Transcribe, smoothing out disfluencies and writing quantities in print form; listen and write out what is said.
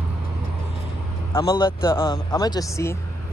I'm gonna let the, I'm gonna just see.